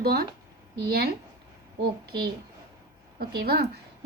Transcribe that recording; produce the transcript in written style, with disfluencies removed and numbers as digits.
Bond N OK. ஓகேவா?